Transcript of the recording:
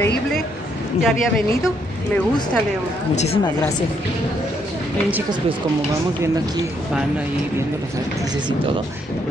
Increíble, ya había venido, me gusta León. Muchísimas gracias. Bien, chicos, pues como vamos viendo aquí, van ahí viendo las actrices y todo.